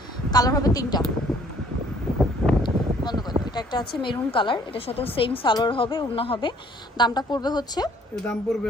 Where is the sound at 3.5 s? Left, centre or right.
Centre.